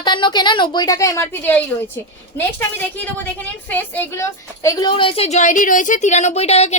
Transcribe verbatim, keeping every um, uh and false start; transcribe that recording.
সাতান্ন কেনা, নব্বই টাকা এমআরপি দেওয়াই রয়েছে। নেক্সট আমি দেখিয়ে দেবো, দেখে নিন ফেস, এগুলো এগুলোও রয়েছে, জয়ডি রয়েছে, তিরানব্বই টাকা।